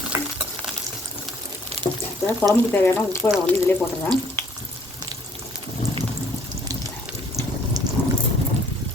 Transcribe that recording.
இப்போ குழம்புக்கு தேவையான உப்பை வந்து இதிலே போட்டுறேன்.